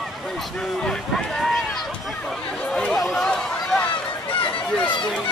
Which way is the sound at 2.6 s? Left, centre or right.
Centre.